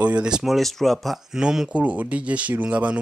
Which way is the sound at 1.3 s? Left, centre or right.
Centre.